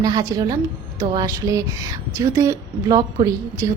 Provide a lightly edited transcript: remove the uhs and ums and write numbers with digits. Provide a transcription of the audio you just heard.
হাজির হলাম। তো আসলে যেহেতু ব্লগ করি, যেহেতু